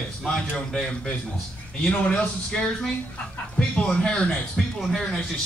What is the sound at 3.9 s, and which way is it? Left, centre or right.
Speech, centre.